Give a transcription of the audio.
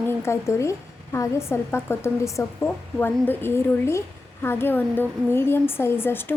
ತೆಂಗಿನಕಾಯಿ ತುರಿ, ಹಾಗೆ ಸ್ವಲ್ಪ ಕೊತ್ತಂಬರಿ ಸೊಪ್ಪು, ಒಂದು ಈರುಳ್ಳಿ, ಹಾಗೆ ಒಂದು ಮೀಡಿಯಮ್ ಸೈಜಷ್ಟು.